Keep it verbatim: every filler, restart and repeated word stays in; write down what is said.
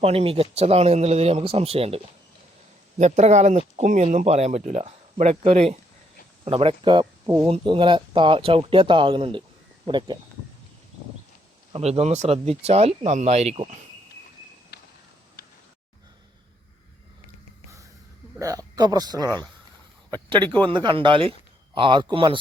പണി മികച്ചതാണ് എന്നുള്ളതിൽ നമുക്ക് സംശയമുണ്ട്. ഇത് എത്ര കാലം നിൽക്കും എന്നും പറയാൻ പറ്റില്ല. ഇവിടെയൊക്കെ ഒരു ഇവിടെയൊക്കെ പൂ ഇങ്ങനെ താ ചവിട്ടിയാൽ താകുന്നുണ്ട് ഇവിടെയൊക്കെ. അപ്പോൾ ഇതൊന്ന് ശ്രദ്ധിച്ചാൽ നന്നായിരിക്കും. ഇവിടെ ഒക്കെ പ്രശ്നങ്ങളാണ്. ഒറ്റയടിക്ക് വന്ന് കണ്ടാൽ ആർക്കും മനസ്സിലാവും.